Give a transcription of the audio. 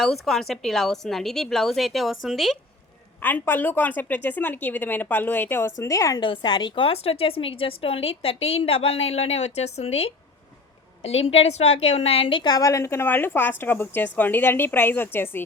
Blouse concept ఇలా వస్తుందండి. ఇది బ్లౌజ్ అయితే వస్తుంది. అండ్ పళ్ళు కాన్సెప్ట్ వచ్చేసి మనకి ఈ విధమైన పళ్ళు అయితే వస్తుంది. అండ్ శారీ కాస్ట్ వచ్చేసి మీకు జస్ట్ ఓన్లీ 1399లోనే వచ్చేస్తుంది. లిమిటెడ్ స్టాకే ఉన్నాయండి. కావాలనుకున్న వాళ్ళు ఫాస్ట్గా బుక్ చేసుకోండి. ఇదండి ప్రైస్ వచ్చేసి.